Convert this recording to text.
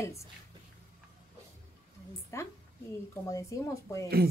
Ahí está. Y como decimos, pues.